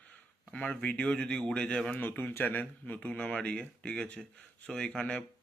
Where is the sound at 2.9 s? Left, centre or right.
Centre.